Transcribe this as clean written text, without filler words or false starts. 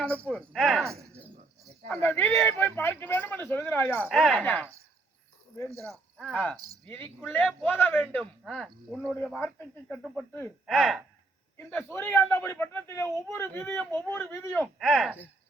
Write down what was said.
அனுப்பு. அந்த வீதியை போய் பார்க்க வேண்டும் என்று சொல்கிறாயா? வேந்திரா, வீதிக்குள்ளே போக வேண்டும். உன்னுடைய வார்த்தைக்கு கட்டுப்பட்டு இந்த சூரியகாந்தபுரி பட்டணத்திலே ஒவ்வொரு வீதியும் ஒவ்வொரு வீதியும்.